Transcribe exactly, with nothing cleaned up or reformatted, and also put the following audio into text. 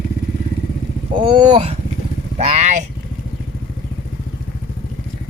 โอ้ ตาย